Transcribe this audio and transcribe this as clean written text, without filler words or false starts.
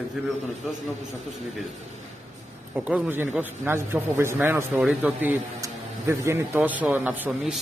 Τριήμερο των εκπτώσεων όπως αυτό συνηθίζεται. Ο κόσμος γενικώς μοιάζει πιο φοβισμένος, θεωρείται ότι δεν βγαίνει τόσο να ψωνίσει.